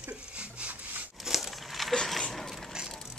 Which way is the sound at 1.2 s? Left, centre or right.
Centre.